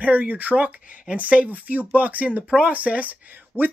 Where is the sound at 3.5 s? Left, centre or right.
Left.